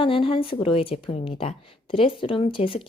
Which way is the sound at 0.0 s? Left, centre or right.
Centre.